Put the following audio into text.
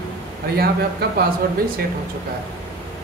और यहाँ पे आपका पासवर्ड भी सेट हो चुका है।